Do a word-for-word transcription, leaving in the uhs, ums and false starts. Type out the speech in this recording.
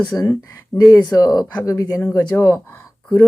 것은 뇌에서 파급이 되는 거죠. 그런.